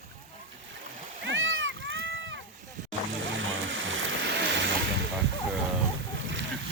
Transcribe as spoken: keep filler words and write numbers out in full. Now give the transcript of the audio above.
Не думаю, що воно прям так. е,